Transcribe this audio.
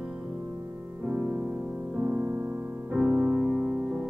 (no speech)